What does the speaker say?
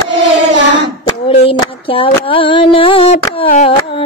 તોડી નાખ્યા વન.